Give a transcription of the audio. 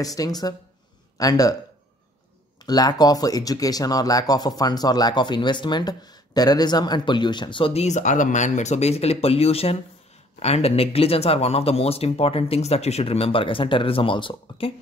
Testings and lack of education or lack of funds or lack of investment, terrorism and pollution. So these are the man-made. So basically pollution and negligence are one of the most important things that you should remember, guys, and terrorism also. Okay.